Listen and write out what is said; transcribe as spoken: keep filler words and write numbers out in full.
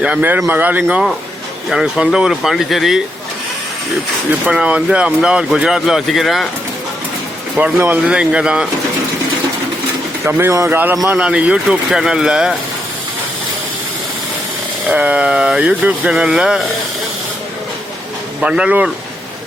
என் பேர் மகாலிங்கம். எனக்கு சொந்த ஊர் பாண்டிச்சேரி. இப் இப்போ நான் வந்து அஹமதாபாத், குஜராத்தில் வசிக்கிறேன். பிறந்து வந்தது இங்கே தான். சமீப காலமாக நான் யூடியூப் சேனலில் யூடியூப் சேனலில் வண்டலூர்.